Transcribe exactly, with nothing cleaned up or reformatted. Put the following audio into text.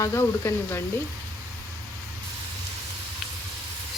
బాగా ఉడకనివ్వండి.